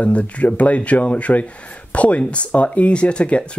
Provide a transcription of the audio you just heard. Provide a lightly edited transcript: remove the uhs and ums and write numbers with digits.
and the blade geometry, points are easier to get through.